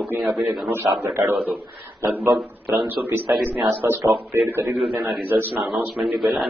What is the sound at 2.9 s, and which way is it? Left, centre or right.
Speech, right.